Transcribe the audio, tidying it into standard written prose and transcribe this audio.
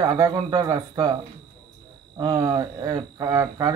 আধা ঘন্টার রাস্তা।